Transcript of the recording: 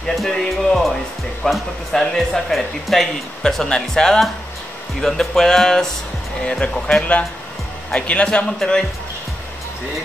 Ya te digo, cuánto te sale esa caretita y personalizada y dónde puedas recogerla aquí en la ciudad de Monterrey. Sí.